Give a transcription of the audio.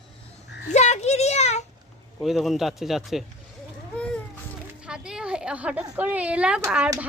ওই দেখুন যাচ্ছে যাচ্ছে। ছাদে হঠাৎ করে এলাম আর।